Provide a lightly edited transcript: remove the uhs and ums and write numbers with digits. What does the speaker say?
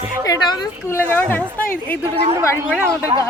এটা আমাদের স্কুলে যাওয়ার রাস্তা। এই দুটো তিনটে বাড়ি পরে আমাদের।